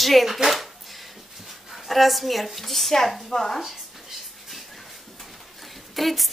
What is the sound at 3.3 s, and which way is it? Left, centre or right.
Speech, left.